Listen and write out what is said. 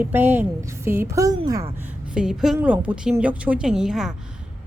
เป็นสีพึ่งค่ะ สีพึ่งหลวงปู่ทิมยกชุดอย่างนี้ค่ะ